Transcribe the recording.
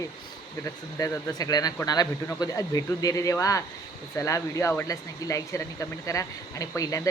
सुंदर सुंदर सगळ्यांना, कोणाला भेटू नको दे, भेटून दे रे देवा. तर चला, व्हिडिओ आवडल्यास नक्की लाईक, शेअर आणि कमेंट करा. आणि पहिल्यांदा.